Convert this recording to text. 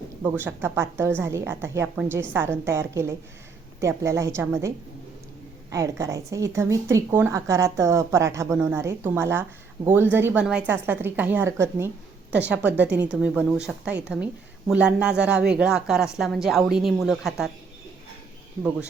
बघू शकता पातळ झाली. आता हे आपण जे सारण तयार केले ते आपल्याला ह्याच्यामध्ये ॲड करायचं आहे. इथं मी त्रिकोण आकारात पराठा बनवणार आहे. तुम्हाला गोल जरी बनवायचा असला तरी काही हरकत नाही, तशा पद्धतीने तुम्ही बनवू शकता. इथं मी मुलांना जरा वेगळा आकार असला म्हणजे आवडीने मुलं खातात. बघू.